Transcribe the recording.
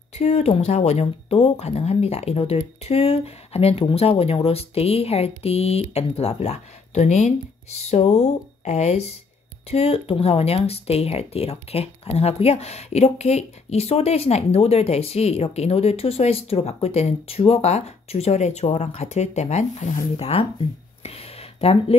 To 동사 원형도 가능합니다. In order to 하면 동사 원형으로 stay healthy and blah blah 또는 so as to 동사 원형 stay healthy 이렇게 가능하고요. 이렇게 이 so that이나 in order that이 이렇게 in order to, so as to로 바꿀 때는 주어가 주절의 주어랑 같을 때만 가능합니다. 다음.